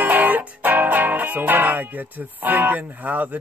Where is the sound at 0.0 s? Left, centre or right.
Right.